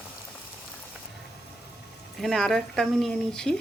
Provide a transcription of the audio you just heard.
এখানে আরও একটা আমি নিয়ে নিয়েছি।